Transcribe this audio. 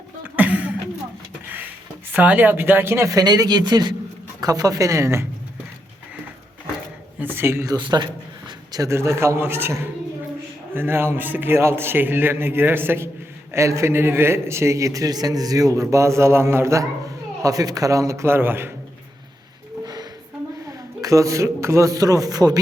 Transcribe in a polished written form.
Salih, bir dahakine feneri getir. Kafa fenerini. Evet sevgili dostlar, çadırda kalmak için fener almıştık. Yeraltı şehirlerine girersek el feneri ve şey getirirseniz iyi olur. Bazı alanlarda hafif karanlıklar var. Klostrofobi.